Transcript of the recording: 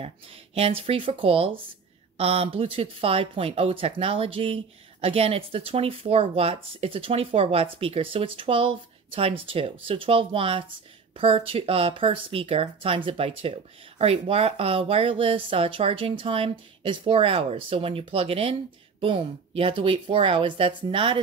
Hands-free for calls. Bluetooth 5.0 technology. Again, it's the 24 watts. It's a 24 watt speaker. So it's 12 times 2. So 12 watts per speaker times it by 2. All right, wireless charging time is 4 hours. So when you plug it in, boom, you have to wait 4 hours. That's not